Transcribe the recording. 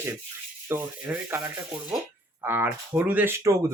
তো এভাবে কালারটা করব। আর হলুদের স্ট্রোক।